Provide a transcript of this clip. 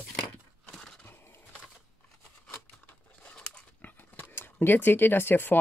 Und jetzt seht ihr, dass hier vorne